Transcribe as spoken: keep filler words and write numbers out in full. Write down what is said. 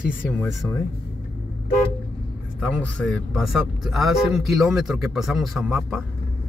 Muchísimo eso, ¿eh? Estamos, eh, pasa, hace un kilómetro que pasamos a Mapa.